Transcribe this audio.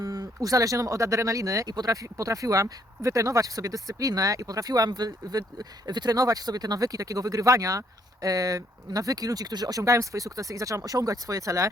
Uzależnioną od adrenaliny i potrafiłam wytrenować w sobie dyscyplinę i potrafiłam wytrenować w sobie te nawyki takiego wygrywania, nawyki ludzi, którzy osiągają swoje sukcesy i zaczęłam osiągać swoje cele.